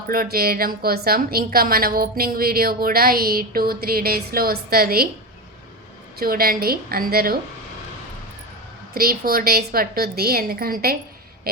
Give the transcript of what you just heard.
Upload చేయడం కోసం. ఇంకా మన ఓపెనింగ్ వీడియో కూడా ఈ 2-3 డేస్లో వస్తుంది, చూడండి అందరూ. 3-4 డేస్ పట్టుద్ది, ఎందుకంటే.